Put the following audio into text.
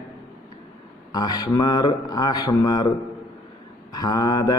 അഹ്മർ അഹ്മർ. ഹാദ.